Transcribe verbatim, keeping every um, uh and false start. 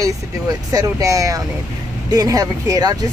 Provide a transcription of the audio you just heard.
To do it, settle down and then have a kid. I just